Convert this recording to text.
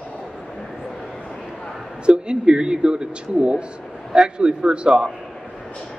So in here you go to Tools. Actually, first off,